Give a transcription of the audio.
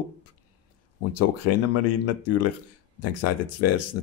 Und so kennen wir ihn natürlich. Und dann gesagt, jetzt wäre es